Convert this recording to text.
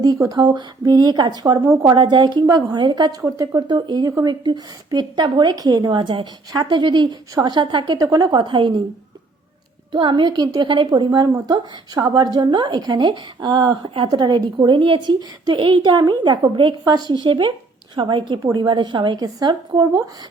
কোথাও বেরিয়ে কাজকর্মও করা যায়, কিংবা ঘরের কাজ করতে করতেও এইরকম একটু পেটটা ভরে খেয়ে নেওয়া যায়। সাথে যদি শশা থাকে তো কোনো কথাই নেই। তো আমিও কিন্তু এখানে পরিমাণ মতো সবার জন্য এখানে এতটা রেডি করে নিয়েছি। তো এইটা আমি দেখো ব্রেকফাস্ট হিসেবে সবাইকে, পরিবারের সবাইকে সার্ভ করব।